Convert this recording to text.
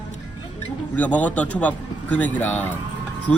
우리가 먹었던 초밥 금액이랑.